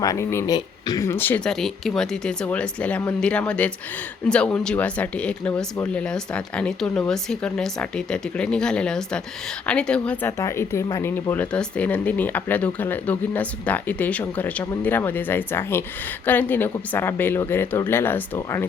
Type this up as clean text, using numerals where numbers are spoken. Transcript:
मानिनीने शेजारी किंवा तिथे जवळ असलेल्या मंदिरामध्येच जाऊन जीवासाठी एक नवस बोललेला असतात आणि तो नवस हे करण्यासाठी त्या तिकडे निघालेल्या असतात. आणि तेव्हाच आता इथे मानिनी बोलत असते, नंदिनी आपल्या दोघींनासुद्धा इथे शंकराच्या मंदिरामध्ये जायचं आहे, कारण तिने खूप सारा बेल वगैरे तोडलेला असतो आणि.